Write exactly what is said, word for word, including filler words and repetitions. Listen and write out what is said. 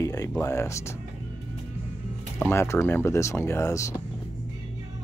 A blast. I'm gonna have to remember this one, guys.